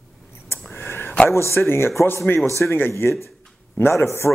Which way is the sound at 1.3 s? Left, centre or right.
Left.